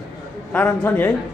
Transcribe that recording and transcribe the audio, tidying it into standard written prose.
कारण छ नि है।